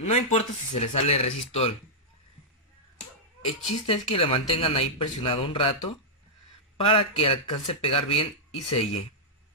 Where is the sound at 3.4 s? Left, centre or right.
Centre.